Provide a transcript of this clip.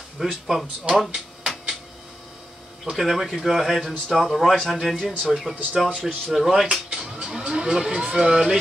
Boost pumps on. Okay, then we can go ahead and start the right hand engine. So we put the start switch to the right. We're looking for at least